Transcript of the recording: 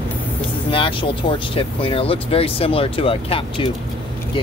This is an actual torch tip cleaner. It looks very similar to a cap tube.